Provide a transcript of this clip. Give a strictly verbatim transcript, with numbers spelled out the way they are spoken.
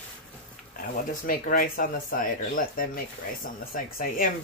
I will just make rice on the side, or let them make rice on the side, 'cause I am